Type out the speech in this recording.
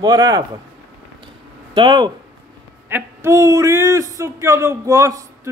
Morava. Então, é por isso que eu não gosto.